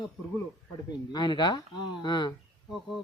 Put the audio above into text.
పురుగులు పడిపోయింది. ఆయనకా? ఒక.